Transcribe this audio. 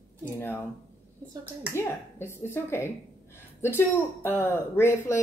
You know. It's okay. Yeah, it's okay. The two red flags.